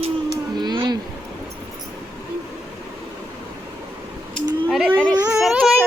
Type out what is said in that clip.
अरे अरे, सरक.